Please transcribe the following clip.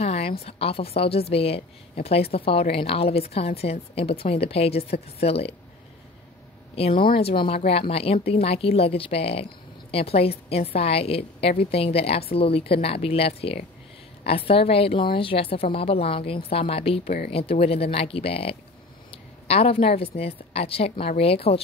Times off of Soldier's bed and placed the folder and all of its contents in between the pages to conceal it. In Lauren's room, I grabbed my empty Nike luggage bag and placed inside it everything that absolutely could not be left here. I surveyed Lauren's dresser for my belongings, saw my beeper, and threw it in the Nike bag. Out of nervousness, I checked my red Coach.